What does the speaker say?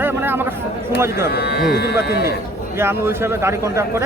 মানে আমাকে সময় দিতে হবে 2 দিন বা 3 দিন, যে আমি ওই হিসাবে গাড়ি কন্ট্যাক্ট করে।